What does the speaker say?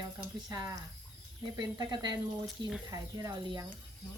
กัมพูชา นี่เป็นตั๊กแตนโมจีนไข่ที่เราเลี้ยง